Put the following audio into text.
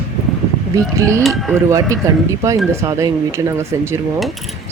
Weekly ஒரு வாட்டி கண்டிப்பாக இந்த சாதம் எங்கள் வீட்டில் நாங்கள் செஞ்சுருவோம்.